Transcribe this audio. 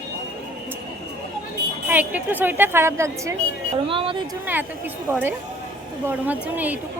হ্যাঁ, একটু একটু শরীরটা খারাপ লাগছে। বড়মা আমাদের জন্য এত কিছু করে, তো বড়মার জন্য এইটুকু।